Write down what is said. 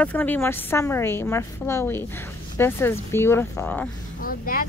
It's going to be more summery, more flowy. This is beautiful. Well, that's